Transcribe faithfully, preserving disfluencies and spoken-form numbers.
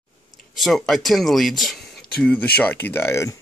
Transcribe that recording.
So I tinned the leads to the Schottky diode.